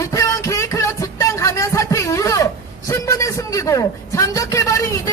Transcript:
이태원 게이클럽 집단 감염 사태 이후 신분을 숨기고 잠적해버린.